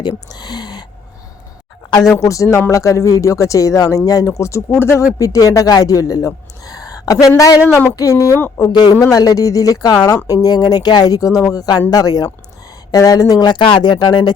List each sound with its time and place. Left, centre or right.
0.3 s a sound: left
1.9 s speech: left
2.1 s speech: left
5.1 s speech: left
8.7 s speech: left
9.1 s speech: left